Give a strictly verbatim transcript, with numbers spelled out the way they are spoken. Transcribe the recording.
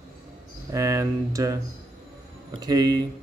And uh, okay.